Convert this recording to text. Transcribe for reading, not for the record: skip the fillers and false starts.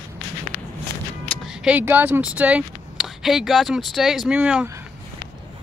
Hey guys, I'm today. Hey guys, I'm today. It's me.